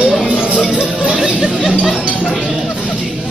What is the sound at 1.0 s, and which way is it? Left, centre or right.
Speech, right.